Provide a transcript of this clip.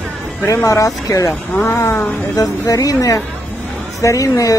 Прямо Ratskeller. А, это старинные.